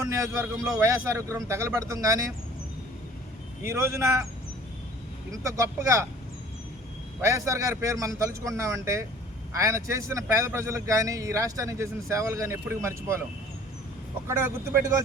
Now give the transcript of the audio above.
నియోజకవర్గంలో వైఎస్ఆర్ విగ్రహం తగలబెడతాం కానీ ఈ రోజున ఇంత గొప్పగా వైఎస్ఆర్ గారి పేరు మనం తలుచుకుంటున్నామంటే ఆయన చేసిన పేద ప్రజలకు కానీ ఈ రాష్ట్రానికి చేసిన సేవలు కానీ ఎప్పటికీ మర్చిపోలేం. ఒక్కడే గుర్తుపెట్టుకోవాల్సిన.